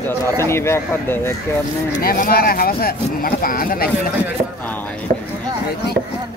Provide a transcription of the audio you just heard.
අසනීපයක්වත් දැක්කේවත් නෑ. නෑ, මම අර හවස මට පාන්දර නැගිටලා. ආ, ඒක නේ. වෙද්දි.